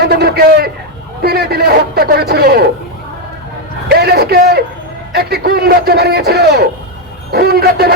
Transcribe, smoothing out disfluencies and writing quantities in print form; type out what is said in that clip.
গণতন্ত্রকে তিলে তিলে হত্যা করেছিল, এই দেশকে একটি গুম রাজ্য বানিয়েছিল, খুন রাজ্য।